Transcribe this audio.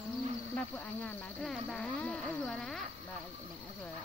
Ba pu a nga ma. Là bà mẹ ruột á. Bà mẹ ruột.